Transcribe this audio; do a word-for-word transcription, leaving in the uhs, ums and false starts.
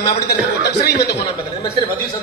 मैं अपनी तरफ तबसरा ही मैं तो कोना बदले, मैं सिर्फ हदीस।